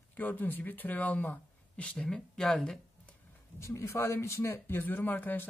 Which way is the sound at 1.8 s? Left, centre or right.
Centre.